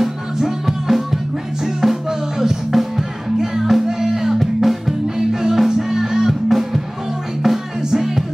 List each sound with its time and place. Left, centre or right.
0.0 s music: centre